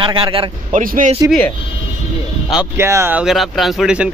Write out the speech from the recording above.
घर घर घर। और इसमें एसी भी है। आप क्या, अगर आप ट्रांसपोर्टेशन।